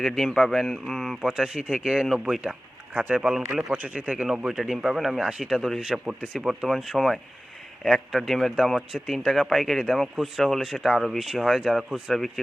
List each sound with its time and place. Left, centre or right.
0.0 s speech: centre
1.3 s speech: centre
2.9 s speech: right
3.2 s speech: centre
3.7 s speech: right
4.3 s speech: centre